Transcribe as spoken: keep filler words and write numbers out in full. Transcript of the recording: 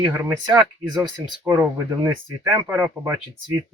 Ігор Мисяк, і зовсім скоро у видавництві «Темпора» побачить світ.